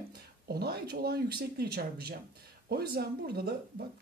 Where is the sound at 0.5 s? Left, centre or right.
Right.